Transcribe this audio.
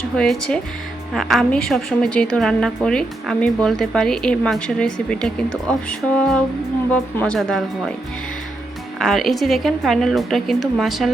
হয়েছে। আমি সবসময় যেহেতু রান্না করি, আমি বলতে পারি এই মাংসের রেসিপিটা কিন্তু অসম্ভব মজাদার হয়। আর এই যে দেখেন ফাইনাল লুকটা কিন্তু মাশাআল্লাহ।